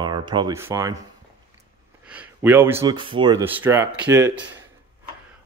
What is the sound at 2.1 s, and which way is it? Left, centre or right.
Speech, centre.